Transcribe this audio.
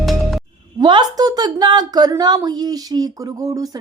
ವಾಸ್ತು ತಜ್ಞ ಕರುಣಾಮಯಿ ಶ್ರೀ ಕುರುಗೋಡು.